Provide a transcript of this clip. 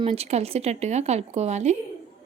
మంచి కలిసేటట్టుగా కలుపుకోవాలి.